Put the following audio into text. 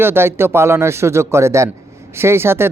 দায়িত্ব পালনের সুযোগ করে দেন। সেই সাথে।